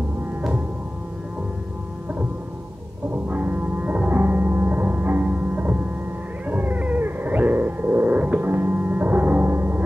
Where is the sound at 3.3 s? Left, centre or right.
Right.